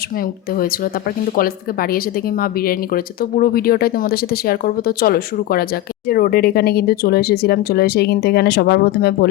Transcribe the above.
সময় উঠতে হয়েছিল। তারপর কিন্তু কলেজ থেকে বাড়ি এসে দেখি মা বিরিয়ানি করেছে। তো পুরো ভিডিওটাই তোমাদের সাথে শেয়ার করবো, তো চলো শুরু করা যাক। যে রোডের এখানে কিন্তু চলে এসেছিলাম, চলে এসে কিন্তু এখানে সবার প্রথমে ভোলে।